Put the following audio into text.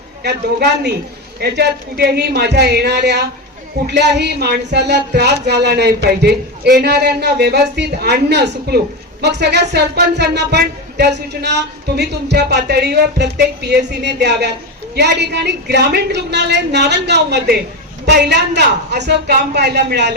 या दोघांनी याच्यात कुठेही माझ्या येणाऱ्या कुठल्याही माणसाला त्रास झाला नाही पाहिजे. येणाऱ्यांना व्यवस्थित आणणं सुखरूप. मग सगळ्या सरपंचांना पण त्या सूचना तुम्ही तुमच्या पातळीवर प्रत्येक PSC ने द्याव्यात. या ठिकाणी ग्रामीण रुग्णालय नारायणगाव मध्ये पहिल्यांदा असं काम पाहायला मिळालं.